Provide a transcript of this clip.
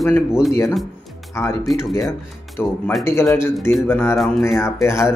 मैंने बोल दिया ना, हाँ रिपीट हो गया। तो मल्टी कलर दिल बना रहा हूँ मैं यहाँ पे। हर।